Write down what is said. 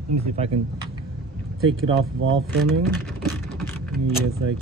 Let me see if I can take it off while filming. Yes, I